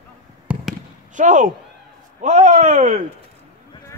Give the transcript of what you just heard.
Zo! Hoi!